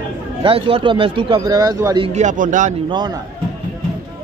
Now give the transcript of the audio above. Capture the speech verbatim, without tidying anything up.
Guys, watu wamestuka vile wezi waliingia hapo ndani, unaona?